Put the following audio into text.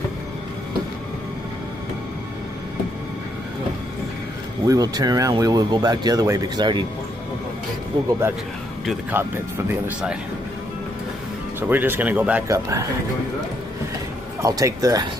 We will turn around. We will go back the other way because I already... We'll go back to do the cockpit from the other side. So we're just going to go back up. I'll take the